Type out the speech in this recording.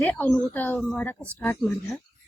ಅವ್ನು ಊಟ ಮಾಡೋಕೆ ಸ್ಟಾರ್ಟ್ ಮಾಡ್ದ.